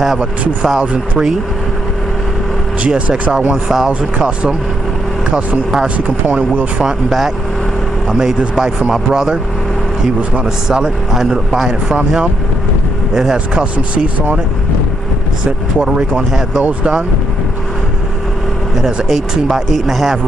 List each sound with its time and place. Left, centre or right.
0.7 s speech: centre
2.9 s speech: right
3.6 s speech: centre
5.9 s speech: right
6.8 s speech: centre
10.3 s speech: centre
11.1 s speech: centre
13.6 s speech: right
15.8 s speech: centre
19.3 s speech: centre